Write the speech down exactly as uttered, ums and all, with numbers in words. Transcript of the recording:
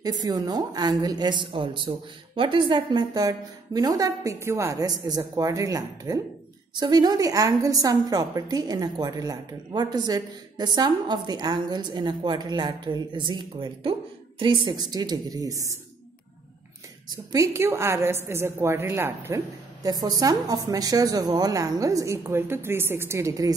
If you know angle S also. What is that method? We know that P Q R S is a quadrilateral. So we know the angle sum property in a quadrilateral. What is it? The sum of the angles in a quadrilateral is equal to three hundred sixty degrees. So P Q R S is a quadrilateral. Therefore, sum of measures of all angles equal to three hundred sixty degrees.